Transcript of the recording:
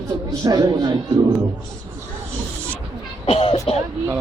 Żegnaj królu.